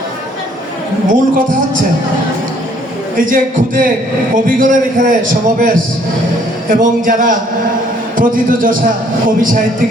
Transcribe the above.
মূল কথা হচ্ছে এই যে ক্ষুদে কবিগণের এখানে সমাবেশ এবং যারা প্রথিতযশা কবি সাহিত্যিক।